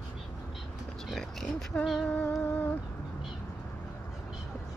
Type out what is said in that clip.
That's where it came from.